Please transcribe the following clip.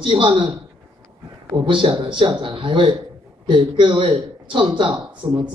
计划呢？我不晓得校长还会给各位创造什么。